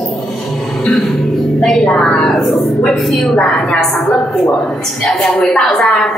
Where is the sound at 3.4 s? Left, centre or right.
Left.